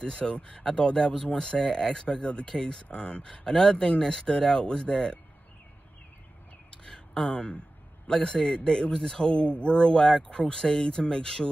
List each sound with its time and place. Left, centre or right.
0.0 s speech: left
6.7 s a sound: left
7.3 s speech: left
8.1 s speech: centre